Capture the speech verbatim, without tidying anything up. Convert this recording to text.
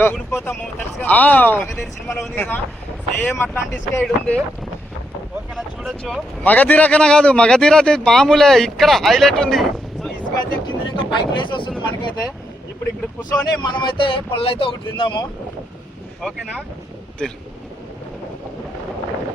ఉండిపోతాము తెలుసు కదా, ఆ. మగధీర సినిమాలో ఉంది కదా, సేమ్ అట్లాంటి ఇసుక ఈడ ఉంది. ఓకేనా, చూడొచ్చు. మగధీర కన్నా కాదు, మగధీర అది మామూలే, ఇక్కడ హైలైట్ ఉంది. సో ఇసుక అయితే కింద ఇంకా పైకి లేచి వస్తుంది మనకైతే. ఇప్పుడు ఇక్కడ కూర్చొని మనమైతే పళ్ళు అయితే ఒకటి తిందాము, ఓకేనా? తిను.